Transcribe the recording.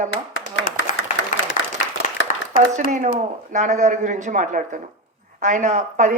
First నేను నాన్నగారి గురించి మాట్లాడతాను. ఆయన 15